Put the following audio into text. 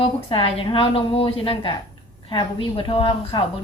ปรึกษาอย่างเฮาน้องโมชินั่นกะถ้าบ่มีเบอร์โทรเฮาก็เข้าเบิ่ง